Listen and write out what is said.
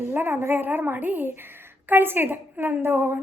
ಎಲ್ಲ ನಾನು ಎರರ್ ಮಾಡಿ ಕಳಿಸಿದೆ ನಂದು.